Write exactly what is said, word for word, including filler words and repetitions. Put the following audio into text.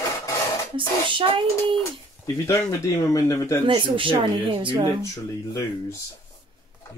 They're so shiny. If you don't redeem them in the redemption And it's all shiny here as period, you well. literally lose.